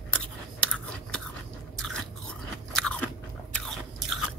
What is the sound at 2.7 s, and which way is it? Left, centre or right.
Crunch, centre.